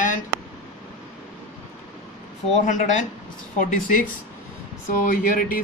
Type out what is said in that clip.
And 446. So here it is.